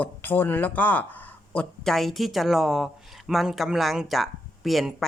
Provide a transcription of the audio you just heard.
อดทนแล้วก็อดใจที่จะรอ มันกำลังจะเปลี่ยนแป